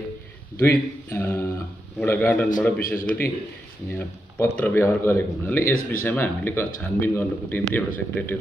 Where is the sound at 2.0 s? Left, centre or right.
Left.